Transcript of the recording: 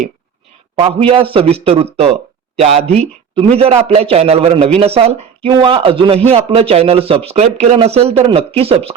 पाहूया सविस्तर वृत्त. त्याआधी तुम्ही जर आपल्या चॅनलवर नवीन असाल किंवा अजूनही आपलं चॅनल सबस्क्राईब केलं नसेल तर नक्की सबस्क्राईब.